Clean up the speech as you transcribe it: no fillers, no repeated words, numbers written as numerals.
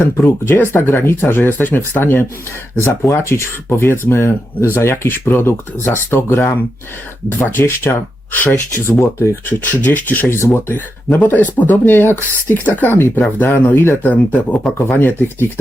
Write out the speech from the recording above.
Ten próg? Gdzie jest ta granica, że jesteśmy w stanie zapłacić, powiedzmy, za jakiś produkt za 100 gram 26 zł czy 36 zł? No bo to jest podobnie jak z tiktakami, prawda? No ile te opakowanie tych